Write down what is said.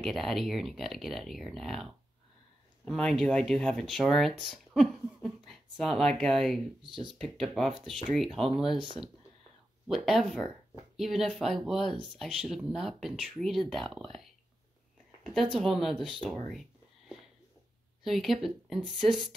Get out of here, and you got to get out of here now. And mind you, I do have insurance. It's not like I was just picked up off the street, homeless and whatever. Even if I was, I should have not been treated that way. But that's a whole nother story. So he kept insisting.